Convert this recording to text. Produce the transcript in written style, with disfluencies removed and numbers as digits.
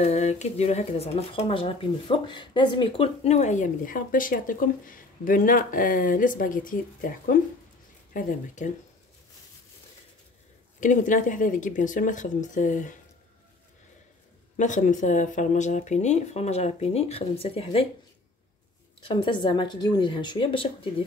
كي ديروا هكذا زعما fromage râpé من الفوق لازم يكون نوعية مليحة باش يعطيكم بنه les spaghettis تاعكم. هذا مكان كي كنت نعطي حدا ذيك bien sûr ما خدمت fromage râpé ني خدمت حداي خدمت زعما كي كيوني لها شوية باش كنت.